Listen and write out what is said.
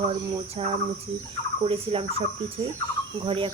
ঘর মোছামুছি করেছিলাম সব কিছুই ঘরে।